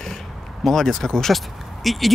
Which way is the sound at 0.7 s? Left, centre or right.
Centre.